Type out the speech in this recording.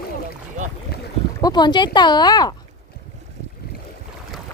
Puas pom ntses tawm?